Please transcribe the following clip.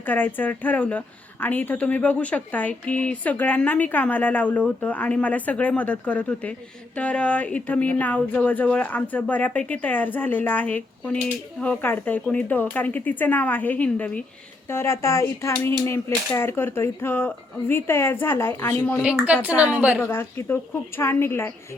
करायचं ठरवलं आणि इथं तुम्ही बघू शकताय की सगळ्यांना मी कामाला लावलं होतं आणि मला सगळे मदत करत होते. तर इथं मी नाव जवळजवळ आमचं बऱ्यापैकी तयार झालेलं आहे. कोणी ह काढतंय, कोणी द, कारण की तिचं नाव आहे हिंदवी. तर आता इथं आम्ही ही नेमप्लेट तयार करतो. इथं वी तयार झालाय आणि म्हणून एकच ओंकारचा आनंद नंबर. बघा की तो खूप छान निघलाय.